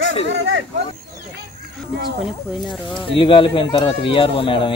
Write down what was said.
ఇచ్చుకొని పోయినారు. ఇల్లు కాలిపోయిన తర్వాత విఆర్ఓ మేడం.